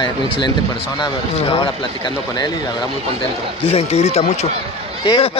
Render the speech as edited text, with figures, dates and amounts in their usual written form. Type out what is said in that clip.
Una excelente persona, me estuve ahora platicando con él y la verdad muy contento. Dicen que grita mucho. Sí.